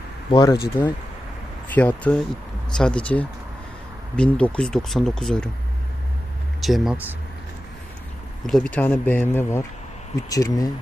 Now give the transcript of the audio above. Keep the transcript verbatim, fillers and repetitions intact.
Bu aracı da fiyatı sadece bin dokuz yüz doksan dokuz euro. C-Max. Burada bir tane B M W var. üç yüz yirmi.